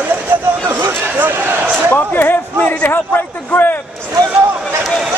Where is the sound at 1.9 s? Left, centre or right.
Left.